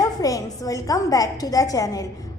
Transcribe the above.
Friends, welcome back to the channel.